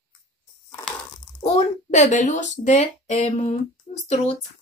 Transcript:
Un bebeluș de emu, un struț.